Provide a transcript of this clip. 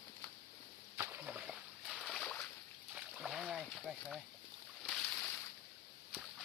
Ngai, bai, bai.